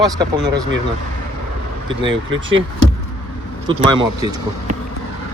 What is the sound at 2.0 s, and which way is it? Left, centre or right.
Speech, right.